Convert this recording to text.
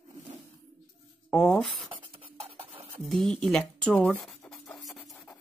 of the electrode.